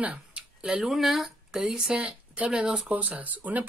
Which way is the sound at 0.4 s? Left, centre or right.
Right.